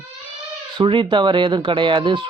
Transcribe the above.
சுழி தவறு எதுவும் கிடையாது.